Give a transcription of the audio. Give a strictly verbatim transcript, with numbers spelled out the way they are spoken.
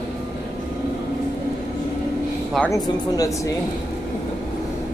Wagen fünfhundertzehn.